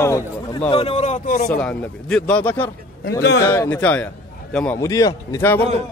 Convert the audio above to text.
الله أكبر، الله أكبر، الصلاة على النبي. دي ده ذكر ولا نتاية؟ تمام. ودي نتاية برضه.